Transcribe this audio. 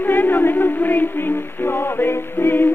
Send a little greeting, surely he